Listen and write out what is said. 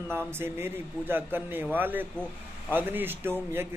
नाम से मेरी पूजा करने वाले को अग्निष्टोम यज्ञ